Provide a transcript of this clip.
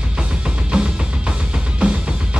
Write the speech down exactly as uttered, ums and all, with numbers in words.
(no speech)